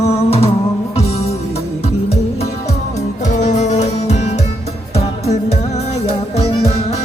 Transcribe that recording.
องของพี่พี่นี้ต้องตรง กลับเถิดนะอย่าไปหา